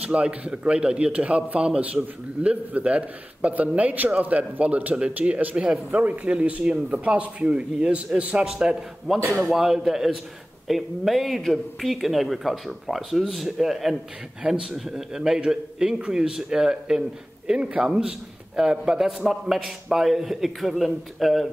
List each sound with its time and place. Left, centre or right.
0.0 s a man's voice: right
9.3 s a man's voice: centre